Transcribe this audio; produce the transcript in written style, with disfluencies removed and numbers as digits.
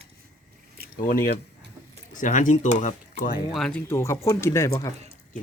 โอ้นี่ครับ เสือหันสิงโตครับก้อย โอ้อาหารสิงโตครับคนกินได้บ่ครับ